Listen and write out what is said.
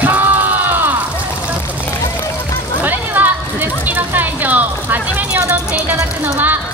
それではすすきの会場、初めに踊っていただくのは。